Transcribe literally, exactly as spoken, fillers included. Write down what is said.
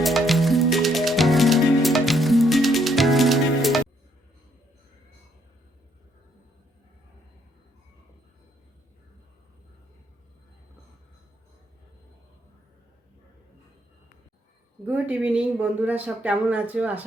Good evening বন্ধুরা, সব কেমন আছো? আশা।